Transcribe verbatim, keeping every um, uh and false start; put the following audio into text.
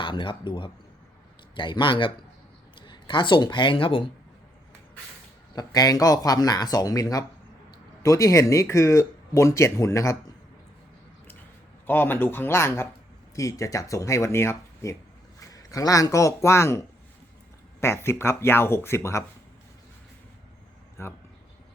ามเลยครับดูครับ ใหญ่มากครับ ค่าส่งแพงครับผม ตะแกรงก็ความหนา สอง มิลครับ ตัวที่เห็นนี้คือบนเจ็ดหุ่นนะครับ ก็มาดูข้างล่างครับ ที่จะจัดส่งให้วันนี้ครับนี่ข้างล่างก็กว้าง แปดสิบ ครับ ยาว หกสิบ ครับ ครับ